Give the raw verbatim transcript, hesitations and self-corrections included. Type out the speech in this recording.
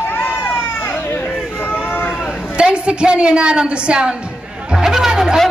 Thanks to Kenny and Ad on the sound. Everyone in